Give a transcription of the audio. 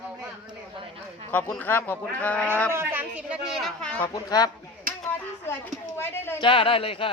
ขอบคุณครับ ขอบคุณครับ รอ30 นาทีนะคะ ขอบคุณครับ นั่งรอที่เสื่อที่ปูไว้ได้เลย จ้าได้เลยครับ